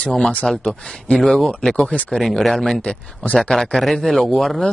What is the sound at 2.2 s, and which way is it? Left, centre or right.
Speech, centre.